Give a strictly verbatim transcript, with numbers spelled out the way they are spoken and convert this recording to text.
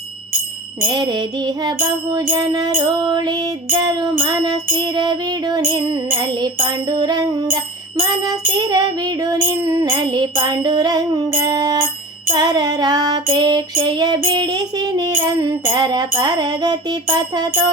ನೆರೆದಿಹ ಬಹು ಜನರೋಳಿದ್ದರು ಮನಸ್ಥಿರ ಬಿಡು ನಿನ್ನಲ್ಲಿ ಪಾಂಡುರಂಗ, ಮನಸ್ಥಿರ ಬಿಡು ನಿನ್ನಲ್ಲಿ ಪಾಂಡುರಂಗ. ಪರರಾಪೇಕ್ಷೆಯ ಬಿಡಿಸಿ ನಿರಂತರ ಪರಗತಿ ಪಥ.